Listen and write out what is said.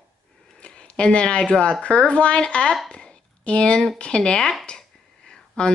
And then I draw a curved line up and connect on